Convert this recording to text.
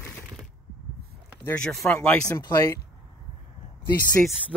There's your front license plate. These seats,